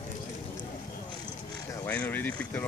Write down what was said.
Yeah, Wayne already picked the